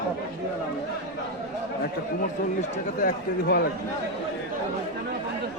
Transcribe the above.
একটা কুমড় 40 টাকাতে 1 কেজি হওয়া লাগবে।